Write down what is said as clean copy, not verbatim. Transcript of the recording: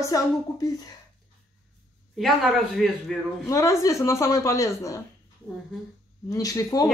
Овсянку купить. Я на развес беру. На развес, она самая полезная. Угу. Не шлифованная.